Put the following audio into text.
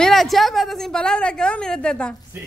Mira, Chepe, hasta sin palabras quedó, mira, teta. Sí.